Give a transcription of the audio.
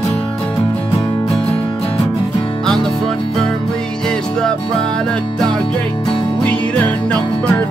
On the front firmly is the product, our great leader number.